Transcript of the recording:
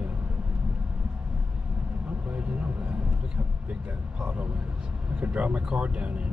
I'm glad you know that. Look how big that pothole is. I could drive my car down in.